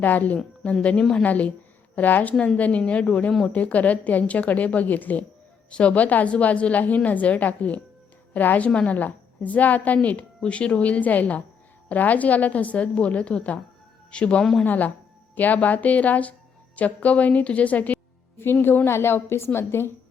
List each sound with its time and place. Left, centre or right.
0.0 s a woman's voice: left
18.9 s a woman's voice: left